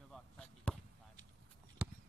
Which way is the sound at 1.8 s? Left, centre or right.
Centre.